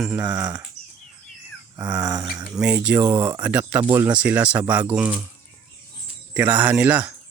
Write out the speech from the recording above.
Na medyo adaptable na sila sa bagong tirahan nila.